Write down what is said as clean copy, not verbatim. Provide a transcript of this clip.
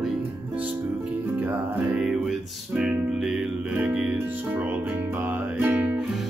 Spooky guy with spindly leg is crawling by.